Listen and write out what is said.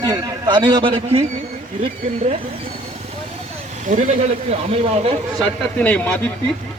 தனிநபருக்கு இருக்கின்ற உரிமைகளுக்கு அமைவாக சட்டத்தினை மதித்து.